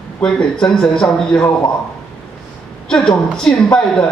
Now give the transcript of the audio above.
归给真神上帝耶和华。这种敬拜的。